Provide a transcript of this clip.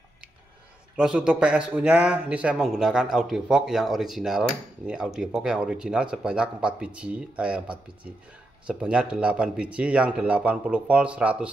Terus untuk PSU-nya ini saya menggunakan Audiovox yang original. Ini Audiovox yang original sebanyak 4 biji, 4 biji. Sebanyak 8 biji yang 80 volt 100.